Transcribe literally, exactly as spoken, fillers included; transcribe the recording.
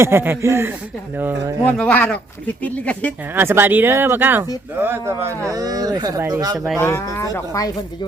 โดย ม่วนมาว่าดอกติดติดลิขสิทธิ์ อ่าสบายดีเด้อบ่เก้า เด้อสบายดี เอ้ยสบายดีสบายดี ดอกไฟเพิ่นจะอยู่